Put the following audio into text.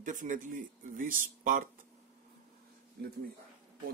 Definitely this part, let me point.